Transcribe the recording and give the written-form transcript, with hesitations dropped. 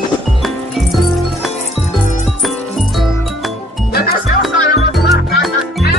And this hillside over the left, guys, has